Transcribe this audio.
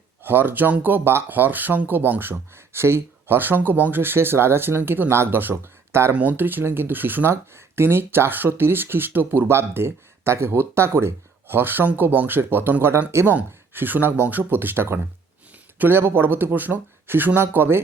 হর্যঙ্ক বা হর্ষঙ্ক বংশ, সেই হর্ষঙ্ক বংশের শেষ রাজা ছিলেন কিন্তু নাগদশক। তার মন্ত্রী ছিলেন কিন্তু শিশুনাগ। তিনি 430 খ্রিস্টপূর্বাব্দে তাকে হত্যা করে হর্ষঙ্ক বংশের পতন ঘটান এবং শিশুনাগ বংশ প্রতিষ্ঠা করেন। চলে যাব পরবর্তী প্রশ্ন, শিশুনাগ কবে